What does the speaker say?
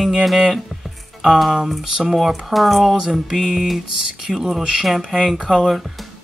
In it, some more pearls and beads, cute little champagne colored.